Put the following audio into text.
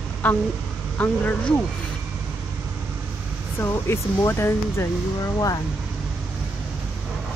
On the roof. So it's modern than your one.